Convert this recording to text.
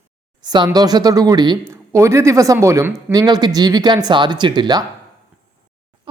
സന്തോഷത്തോടുകൂടി ഒരു ദിവസം പോലും നിങ്ങൾക്ക് ജീവിക്കാൻ സാധിച്ചിട്ടില്ല.